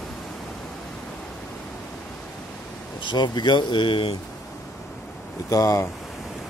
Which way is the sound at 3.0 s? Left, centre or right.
Left.